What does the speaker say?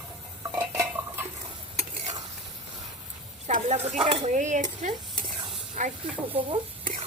শাপলা বটিটা হয়েই এসছে, আর একটু শুকোবো।